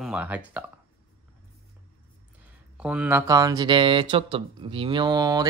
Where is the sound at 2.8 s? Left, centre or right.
Centre.